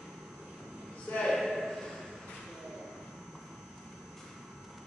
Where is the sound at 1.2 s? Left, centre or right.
Centre.